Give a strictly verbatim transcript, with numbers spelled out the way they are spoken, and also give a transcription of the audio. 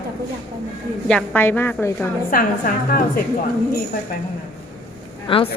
อยากไปมากเลยตอนนี้ สั่งสั่งข้าวเสร็จก่อนพี่ค่อยไปห้องน้ำ เอา